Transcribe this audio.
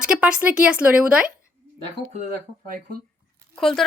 আজকে পার্সেলে কি আসলো রে উদয়? দেখো, খুলে দেখো, প্রায় খুল। খোল তো।